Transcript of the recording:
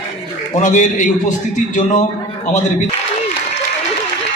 ওনাদের এই উপস্থিতির জন্য আমাদের।